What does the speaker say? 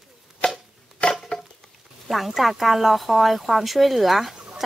หลังจากการรอคอยความช่วยเหลือ